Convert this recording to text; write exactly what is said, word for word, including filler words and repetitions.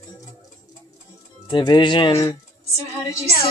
Division. So how did you No.